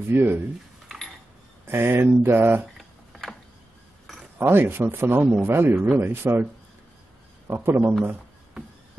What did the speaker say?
View, and I think it's a phenomenal value, really. So I'll put them on the